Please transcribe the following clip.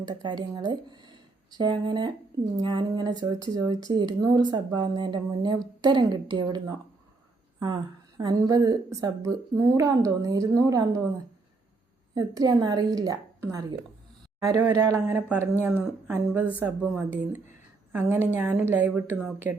കാര്യങ്ങൾ. പക്ഷേ അങ്ങനെ ഞാനിങ്ങനെ ചോദിച്ച് ചോദിച്ച് 200 സബ്ബാകുന്നതിന്റെ മുന്നേ ഉത്തരം കിട്ടി എവിടുന്നോ. 50 സബ്ബ് 100ആന്ന് തോന്നുന്നു, 200ആന്ന് തോന്നുന്നു, എത്രയാണെന്നറിയില്ല എന്നറിയോ. ആരോ ഒരാളങ്ങനെ പറഞ്ഞു തന്നു 50 സബ്ബ് മതിയെന്ന്. അങ്ങനെ ഞാനും ലൈവ് ഇട്ട് നോക്കി.